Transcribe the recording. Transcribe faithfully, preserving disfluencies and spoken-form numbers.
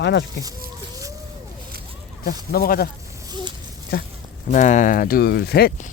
안아줄게. 자, 넘어가자. 자, 하나, 둘, 셋.